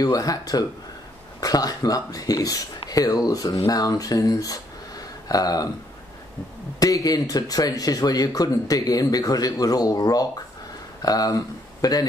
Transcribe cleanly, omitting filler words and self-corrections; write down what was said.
You had to climb up these hills and mountains, dig into trenches where you couldn't dig in because it was all rock. But anyway,